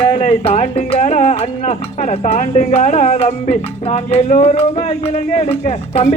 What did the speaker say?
தாண்டுங்கடா அண்ணா, அட தாண்டுங்கடா தம்பி, நாம் எல்லோருமாய் கிழங்கெடுக்க தம்பி.